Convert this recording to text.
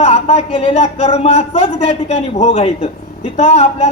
आता केलेल्या कर्माचंच त्या ठिकाणी भोग आहे. तिथं आपल्याला.